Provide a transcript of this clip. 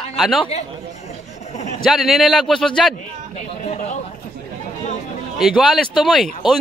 Ano? Jad, ini lang puspos Jad. Iguales tumoy.